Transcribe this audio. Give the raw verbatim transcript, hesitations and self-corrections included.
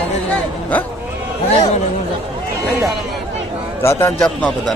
ఆ? జత అని చెప్తున్నావు కదా.